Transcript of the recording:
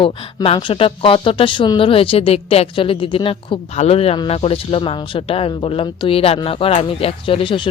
মাংসটা কতটা সুন্দর হয়েছে দেখতে। অ্যাকচুয়ালি দিদি না খুব ভালো রান্না করেছিল মাংসটা। আমি বললাম তুই রান্না কর, আমি অ্যাকচুয়ালি শ্বশুর।